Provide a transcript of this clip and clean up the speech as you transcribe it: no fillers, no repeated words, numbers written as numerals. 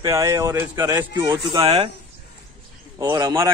पे आए और इसका रेस्क्यू हो चुका है। और हमारा।